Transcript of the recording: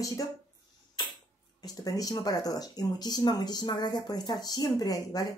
Besito estupendísimo para todos. Y muchísimas, muchísimas gracias por estar siempre ahí, ¿vale?